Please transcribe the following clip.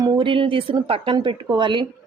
మూరీలను తీసుకుని పక్కన పెట్టుకోవాలి.